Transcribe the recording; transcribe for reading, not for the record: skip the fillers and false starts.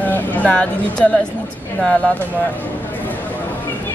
Nou, die Nutella is niet... Nou, laat hem maar.